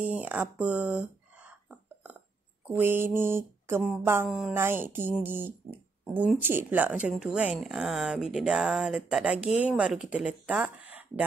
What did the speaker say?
Apa kuih ni kembang naik tinggi, buncit pula macam tu kan. Bila dah letak daging, baru kita letak.